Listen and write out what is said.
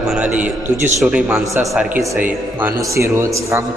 म्हणाली, तुझी स्टोरी माणसासारखीच आहे. माणूसही रोज काम.